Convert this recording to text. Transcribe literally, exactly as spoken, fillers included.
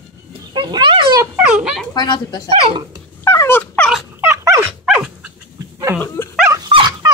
Try not to touch that.